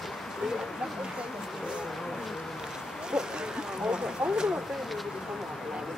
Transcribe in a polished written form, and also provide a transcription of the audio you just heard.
Onko tämä?